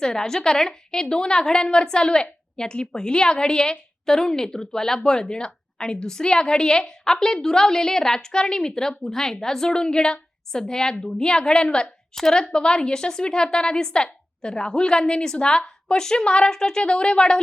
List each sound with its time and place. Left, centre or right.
0.0 s a woman's voice: centre